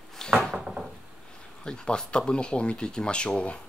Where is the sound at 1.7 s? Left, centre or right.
Centre.